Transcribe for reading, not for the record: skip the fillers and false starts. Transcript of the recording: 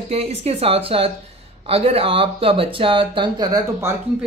सकते हैं। इसके साथ साथ अगर आपका बच्चा तंग कर रहा है तो पार्किंग पे।